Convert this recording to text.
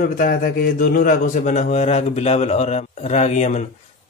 बताया था कि ये दोनों रागों से बना हुआ है, राग बिलावल और राग यमन।